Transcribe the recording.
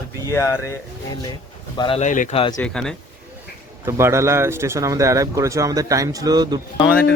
BARALA বারালাই লেখা আছে এখানে। তো বারালা স্টেশন আমাদের অ্যারাইভ করেছে। আমাদের টাইম ছিল আমাদের।